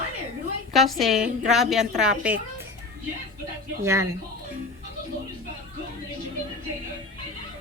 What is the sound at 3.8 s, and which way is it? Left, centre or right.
Speech, centre.